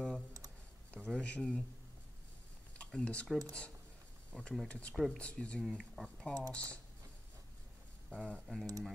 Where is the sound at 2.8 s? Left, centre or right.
Centre.